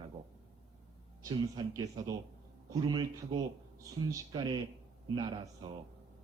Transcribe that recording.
증산께서도 구름을 타고 순식간에 날아서.